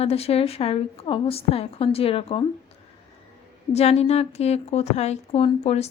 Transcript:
বাংলাদেশের সার্বিক অবস্থা এখন যেরকম, জানি না কে কোথায় কোন পরিস্থিতি।